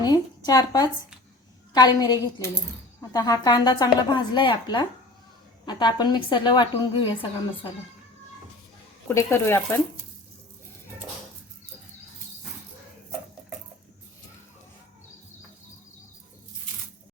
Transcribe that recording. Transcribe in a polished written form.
आणि 4-5 काळे मिरे घेतलेले. आता हा कांदा चांगला भाजला आहे आपला. आता आपण मिक्सरला वाटून घेऊया सगळा मसाला. कुठे करूया आपण.